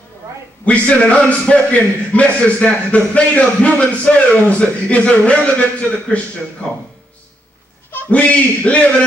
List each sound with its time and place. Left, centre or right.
0.7 s a man's voice: left
8.1 s a man's voice: left